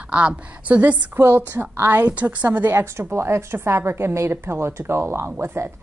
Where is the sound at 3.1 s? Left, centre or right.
Right.